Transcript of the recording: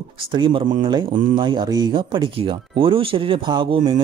സ്ത്രീമർമ്മങ്ങളെ ഒന്നായി അറിയുക, പഠിക്കുക. ഓരോ ശരീരഭാഗവും എങ്ങനെ